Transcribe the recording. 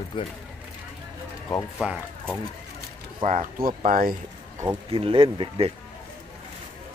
เพื่อนๆของฝากทั่วไปของกินเล่นเด็กๆ